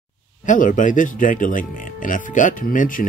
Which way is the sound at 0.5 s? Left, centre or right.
Left.